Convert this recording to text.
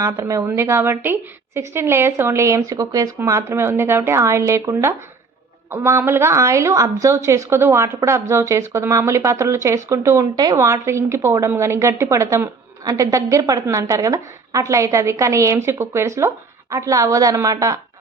మాత్రమే ఉంది కాబట్టి 16 layers only AMC కుక్వేర్స్కి మాత్రమే ఉంది కాబట్టి ఆయిల్ లేకుండా మామూలుగా ఆయిల్ అబ్జర్వ్ చేసుకోదు, వాటర్ కూడా అబ్జర్వ్ చేసుకోదు. మామూలు పాత్రలు చేసుకుంటూ ఉంటే వాటర్ ఇంకిపోవడం కానీ గట్టి పడతాం అంటే దగ్గర పడుతుంది అంటారు కదా, అట్లా అవుతుంది. కానీ ఏఎంసీ కుక్వేర్స్లో అట్లా అవ్వదు అనమాట.